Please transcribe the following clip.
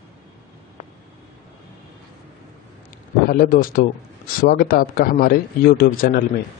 Hello दोस्तों, स्वागत है आपका हमारे यूट्यूब चैनल में।